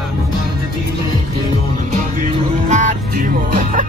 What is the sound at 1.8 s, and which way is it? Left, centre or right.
Music, right.